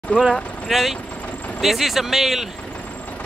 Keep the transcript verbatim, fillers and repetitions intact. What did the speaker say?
Voilà. Ready? This is a male.